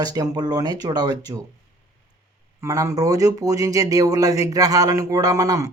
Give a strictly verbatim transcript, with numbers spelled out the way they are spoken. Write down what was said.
టెంపుల్లోనే చూడవచ్చు. మనం రోజు పూజించే దేవుళ్ళ విగ్రహాలను కూడా మనం.